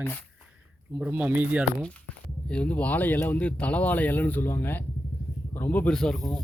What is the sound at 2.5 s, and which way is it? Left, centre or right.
Speech, left.